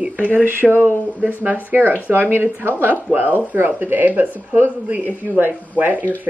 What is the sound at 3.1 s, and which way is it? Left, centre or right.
Speech, right.